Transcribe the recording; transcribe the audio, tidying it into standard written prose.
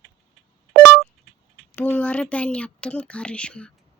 Bunları ben yaptım, karışma.